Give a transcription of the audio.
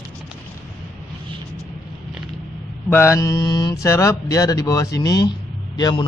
Ban serep dia ada di bawah sini, dia.